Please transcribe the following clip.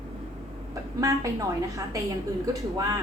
มากไปหน่อยนะคะ แต่อย่างอื่นก็ถือว่า